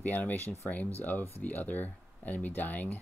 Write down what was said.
The animation frames of the other enemy dying.